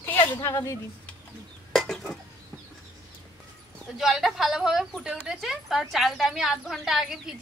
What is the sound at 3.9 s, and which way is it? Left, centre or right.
Speech, centre.